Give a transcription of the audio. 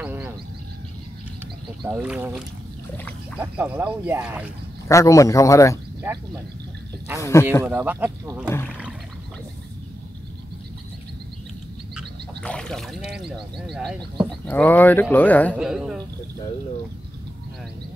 Từ từ bắt còn lâu dài. Cá của mình không hả đây? Cá của mình. Ăn nhiều rồi bắt ít. Còn anh em rồi nó lại. Ôi đứt lưỡi rồi. Đứt lưỡi luôn.